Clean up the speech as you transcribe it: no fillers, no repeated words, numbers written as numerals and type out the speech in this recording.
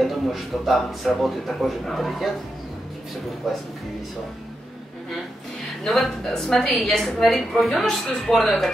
Я думаю, что там сработает такой же менталитет, все будет классненько и весело. Ну вот смотри, если говорить про юношескую сборную,